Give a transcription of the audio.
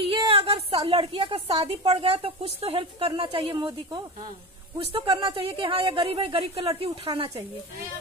ये अगर लड़कियां का शादी पड़ गया तो कुछ तो हेल्प करना चाहिए मोदी को, कुछ तो करना चाहिए कि हाँ ये गरीब है, गरीब का लड़की उठाना चाहिए।